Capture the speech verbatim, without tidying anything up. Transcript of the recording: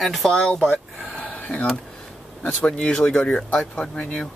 End file, but hang on. That's when you usually go to your iPod menu.